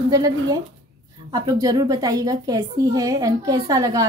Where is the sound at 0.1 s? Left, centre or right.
Centre.